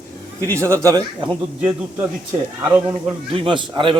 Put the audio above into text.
30,000 যাবে। এখন তো যে দুধটা দিচ্ছে আরও মনে করেন 2 মাস 2.5।